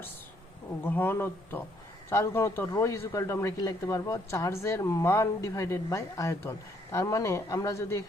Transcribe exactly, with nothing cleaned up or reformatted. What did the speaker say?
ঘনত্ব। চার্জ ঘনত্ব rho is equal to আমরা কি লিখতে পারবো? চার্জের মান ডিভাইডেড বাই আয়তন। তার মানে আমরা যদি।